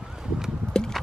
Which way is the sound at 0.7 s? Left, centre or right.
Centre.